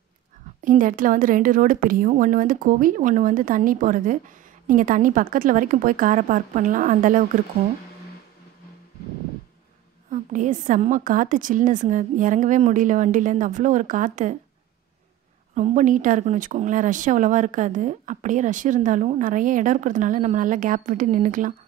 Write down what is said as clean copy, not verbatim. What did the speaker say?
இந்த இடத்துல வந்து 2 ரோடு பிரியும். ஒன்று வந்து கோவில், ஒன்று வந்து தண்ணி போகிறது. நீங்கள் தண்ணி பக்கத்தில் வரைக்கும் போய் காரை பார்க் பண்ணலாம், அந்த அளவுக்கு இருக்கும். அப்படியே செம்ம காற்று, சில்னஸுங்க. இறங்கவே முடியல வண்டியிலேருந்து, அவ்வளோ ஒரு காற்று. ரொம்ப நீட்டாக இருக்குன்னு வச்சுக்கோங்களேன். ரஷ் அவ்வளோவா இருக்காது. அப்படியே ரஷ் இருந்தாலும் நிறைய இடம் இருக்கிறதுனால நம்ம நல்லா கேப் விட்டு நின்றுக்கலாம்.